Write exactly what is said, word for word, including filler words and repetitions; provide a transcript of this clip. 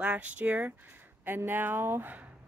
Last year, and now